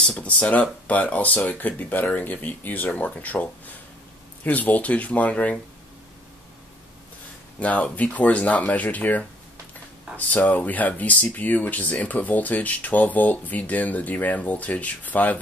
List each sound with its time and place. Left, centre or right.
0.0 s speech: centre
7.6 s speech: centre